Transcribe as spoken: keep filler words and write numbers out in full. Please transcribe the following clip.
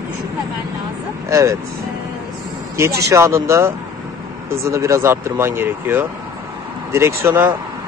Düşürmemen lazım. Evet. Ee, Geçiş anında hızını biraz arttırman gerekiyor. Direksiyona.